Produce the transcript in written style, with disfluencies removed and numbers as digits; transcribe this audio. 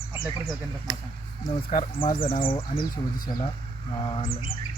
आपल्या कृषी केंद्राचं नाव सांगा. नमस्कार, माझं नाव अनिल शिवाजी शेला.